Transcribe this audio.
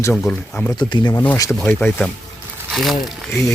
জঙ্গল, আমরা তো দিনে মানেও আসতে ভয় পাইতাম। এই।